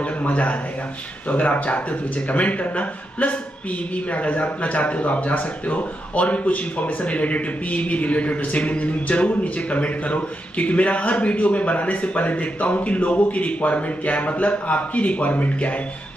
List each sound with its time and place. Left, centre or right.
0.2 s a man's voice: left